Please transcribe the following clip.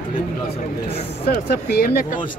Because of this. Sir, PM ने